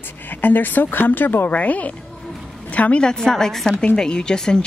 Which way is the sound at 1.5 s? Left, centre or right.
Left.